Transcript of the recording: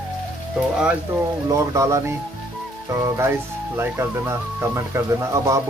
तो आज तो व्लॉग डाला नहीं, तो गाइस लाइक कर देना, कमेंट कर देना। अब आप।